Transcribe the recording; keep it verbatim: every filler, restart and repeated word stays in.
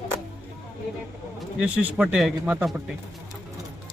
ये शीश पट्टी आएगी, माथा पट्टी।